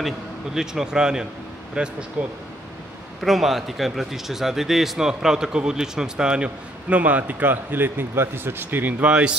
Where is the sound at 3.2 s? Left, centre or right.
Centre.